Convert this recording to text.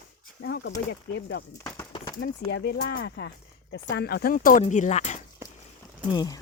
แล้วเราก็บ่อยากเก็บดอก มันเสียเวลาค่ะก็สั่นเอาทั้งต้นพินละ นี่